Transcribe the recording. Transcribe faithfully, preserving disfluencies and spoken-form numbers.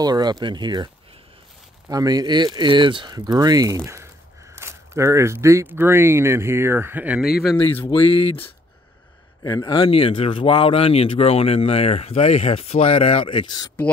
Color up in here. I mean, it is green. There is deep green in here, and even these weeds and onions, there's wild onions growing in there. They have flat out exploded.